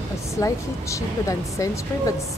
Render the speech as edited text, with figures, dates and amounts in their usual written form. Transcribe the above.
Slightly cheaper than Sainsbury, but